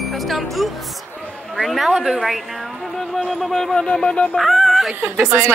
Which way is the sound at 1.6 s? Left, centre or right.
Centre.